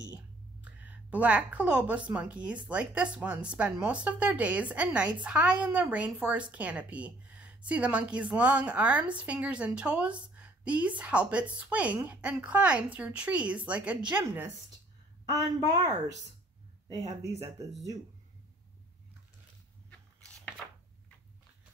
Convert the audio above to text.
Black colobus monkeys, like this one, spend most of their days and nights high in the rainforest canopy. See the monkey's long arms, fingers, and toes? These help it swing and climb through trees like a gymnast on bars. They have these at the zoo.